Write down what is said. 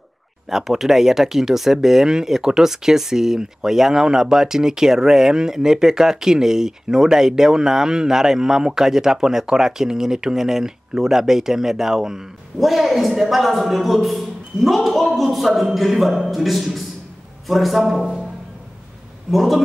Apotu da iyatakintos ebe ekotos kesi oyaŋaun abatin kere nepe ka akinei nu da ideuna naarai mam kajet apon ekorakin ŋin ituŋanan lu da abeit emedaun. Where is the balance of the goods? Not all goods have been delivered to districts. For example, Moroto